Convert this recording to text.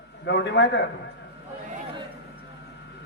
गवंडी माहित आहे का तुम्हाला?